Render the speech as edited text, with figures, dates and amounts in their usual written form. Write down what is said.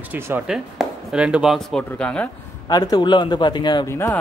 60 shot 2 box போட்டிருக்காங்க. அடுத்து உள்ளே வந்து பார்த்தீங்க அப்படின்னா.